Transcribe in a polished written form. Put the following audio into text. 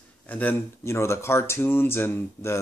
And then, you know, the cartoons and the